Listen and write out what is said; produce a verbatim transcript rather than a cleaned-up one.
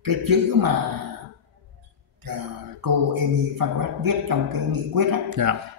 Cái chữ mà uh, cô Amy Phan West viết trong cái nghị quyết đó. Dạ.